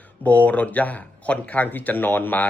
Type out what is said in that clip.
โบโลญญาค่อนข้างที่จะนอนมา